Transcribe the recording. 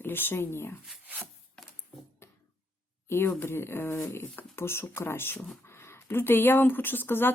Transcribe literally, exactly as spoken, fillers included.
Лишення. І обрі... е, і пошук кращого. Люди, я вам хочу сказати.